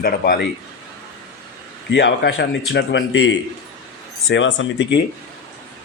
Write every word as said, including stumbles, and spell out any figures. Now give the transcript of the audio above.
గడపాలి. ఈ అవకాశాన్ని ఇచ్చినటువంటి సేవా సమితికి.